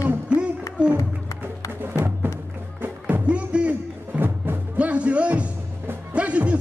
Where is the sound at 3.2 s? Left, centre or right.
Centre.